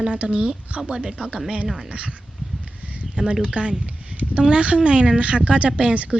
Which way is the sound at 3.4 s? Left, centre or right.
Right.